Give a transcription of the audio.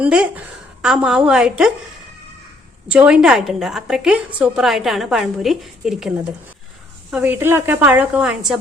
ആ മാവുമായിട്ട് ജോയിൻ്റ് ആയിട്ടുണ്ട്. അത്രയ്ക്ക് സൂപ്പറായിട്ടാണ് പഴംപൊരി ഇരിക്കുന്നത്. അപ്പോൾ വീട്ടിലൊക്കെ പഴമൊക്കെ വാങ്ങിച്ച